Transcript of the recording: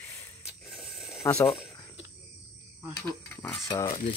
Masuk. Masuk. Masuk.